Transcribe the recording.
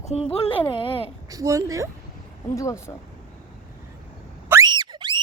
공벌레네. 죽었는데요? 안 죽었어.